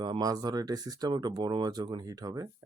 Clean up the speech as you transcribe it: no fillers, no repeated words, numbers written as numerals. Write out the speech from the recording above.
মাছ ধরার এটা সিস্টেম, একটা বড় মাছ যখন হিট হবে।